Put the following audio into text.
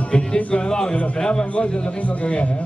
Quintín con el Mauri, lo esperamos en Goya el domingo que viene.